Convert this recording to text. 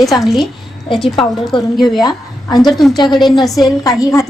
चांगली याची पावडर करून घेऊया. आणि जर तुमच्याकडे नसेल काही घातलं.